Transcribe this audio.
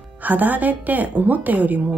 肌荒れって思ったよりも